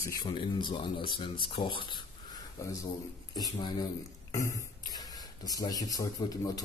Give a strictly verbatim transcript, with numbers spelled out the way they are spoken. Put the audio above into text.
Sich von innen so an, als wenn es kocht. Also ich meine, das gleiche Zeug wird immer